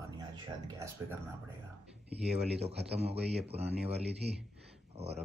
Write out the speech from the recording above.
पानी आज शायद गैस पे करना पड़ेगा। ये वाली तो ख़त्म हो गई, ये पुरानी वाली थी। और।